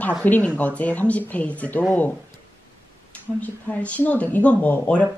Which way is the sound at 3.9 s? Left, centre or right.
Centre.